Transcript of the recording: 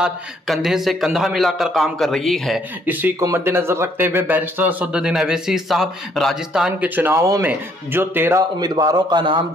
कंधे से कंधा मिलाकर काम कर रही है। इसी को मद्देनजर रखते हुए बैरिस्टर असदुद्दीन ओवैसी साहब राजस्थान के चुनावों में जो 13 उम्मीदवारों का नाम।